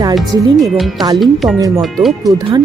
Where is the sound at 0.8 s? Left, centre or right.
Centre.